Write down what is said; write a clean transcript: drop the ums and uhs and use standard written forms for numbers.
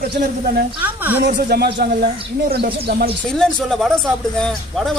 பிரச்சனை இருக்கு தானே? 3 வருஷம் சமாளிச்சாங்கல்ல, இன்னும் 2 வருஷம் சமாளிச்சு இல்லைன்னு சொல்ல, வடை சாப்பிடுங்க. வடை.